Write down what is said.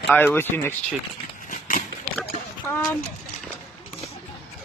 Alright, what's your next trick?